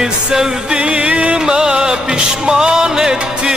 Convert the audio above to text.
Sevdiğime pişman etti.